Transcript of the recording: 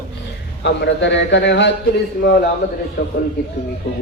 আমরা তারা এখানে হাত তুলিস মাওলা, আমাদের সকলকে তুমি কবুল।